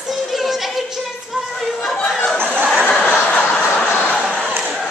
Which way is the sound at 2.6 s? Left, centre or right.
Centre.